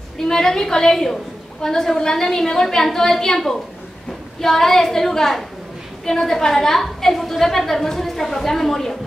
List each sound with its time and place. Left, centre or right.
0.2 s a woman's voice: centre